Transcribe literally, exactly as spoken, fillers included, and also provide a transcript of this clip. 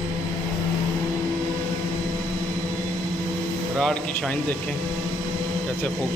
Rod की shine देखें कैसे खूब।